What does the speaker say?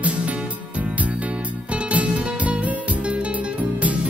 (no speech)